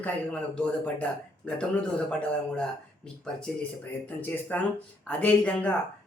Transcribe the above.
కార్యక్రమాలకు గతంలో దోహదపడ్డ వారిని కూడా మీకు పరిచయం చేసే ప్రయత్నం చేస్తాను. అదేవిధంగా.